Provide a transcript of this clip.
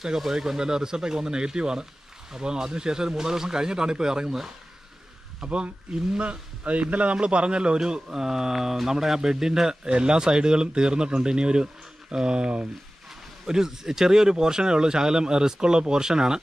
ഒക്കെ പോയേക്കും. എന്തായാലും റിസൾട്ടൊക്കെ വന്ന് നെഗറ്റീവാണ്. അപ്പം അതിനുശേഷം ഒരു 3-4 ദിവസം കഴിഞ്ഞിട്ടാണ് ഇപ്പോൾ ഇറങ്ങുന്നത്. അപ്പം ഇന്നലെ നമ്മൾ പറഞ്ഞല്ലോ ഒരു നമ്മുടെ ആ ബെഡിന്റെ എല്ലാ സൈഡുകളും തീർന്നിട്ടുണ്ട്. ഇനി ഒരു ചെറിയൊരു പോർഷനേ ഉള്ളൂ, ശകലം റിസ്ക്കുള്ള പോർഷനാണ്.